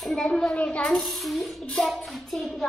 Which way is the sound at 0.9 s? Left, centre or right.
Centre.